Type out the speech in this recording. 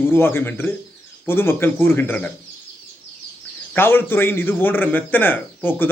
உருவாகும் என்று பொதுமக்கள் கூறுகின்றனர். காவல்துறையின் இதுபோன்ற மெத்தன போக்குதான்.